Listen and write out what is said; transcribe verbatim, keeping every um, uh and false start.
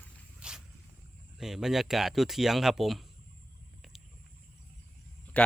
นี่บรรยากาศอยู่เถียงครับผม